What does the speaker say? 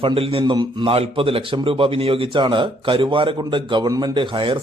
ഫണ്ടിൽ നിന്നും 40 ലക്ഷം രൂപ വിനിയോഗിച്ചാണ് കരുവാരക്കുണ്ട് ഗവൺമെന്റ് ഹയർ